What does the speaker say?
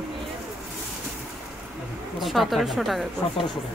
1700 টাকা করে। 1700 টাকা।